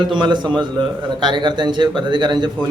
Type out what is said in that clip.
तुम्हाला समजलं, कार्यकर्त्यांचे, पदाधिकाऱ्यांचे फोन.